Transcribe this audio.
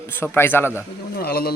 সব প্রাইস আলাদা? যেমন আলাদা।